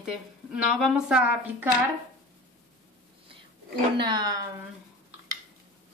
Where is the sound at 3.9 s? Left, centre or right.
Centre.